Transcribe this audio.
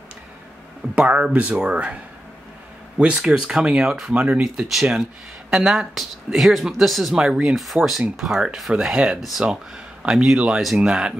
barbs or whiskers coming out from underneath the chin. And this is my reinforcing part for the head, so I'm utilizing that.